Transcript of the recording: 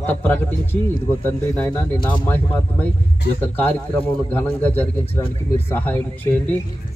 ప్రకటించి ఇదిగో తండ్రి నాయన నీ నా మహిమార్థమై ఈ యొక్క కార్యక్రమం ఘనంగా జరిగించడానికి మీరు సహాయం చేయండి.